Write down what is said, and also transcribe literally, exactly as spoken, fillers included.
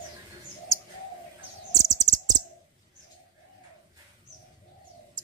(no speech)